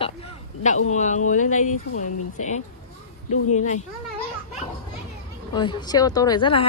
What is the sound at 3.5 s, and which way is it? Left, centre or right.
Speech, centre.